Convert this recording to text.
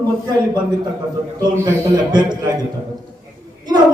ಮತ್ತೆ ಅಲ್ಲಿ ಬಂದಿರ್ತಕ್ಕಂಥದ್ದು, town bank ಅಲ್ಲಿ ಅಭ್ಯರ್ಥಿಗಳಾಗಿರ್ತಕ್ಕಂಥದ್ದು. ಇನ್ನು.